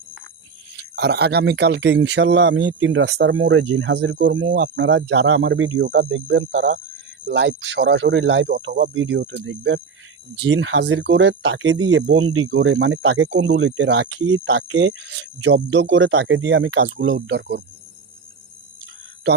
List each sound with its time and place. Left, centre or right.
0.8 s speech: right